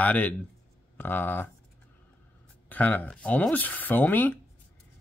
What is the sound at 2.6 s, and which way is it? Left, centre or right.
Speech, left.